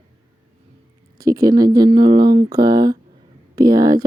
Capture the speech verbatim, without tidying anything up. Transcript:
চিকেনের জন্য লঙ্কা, পেঁয়াজ।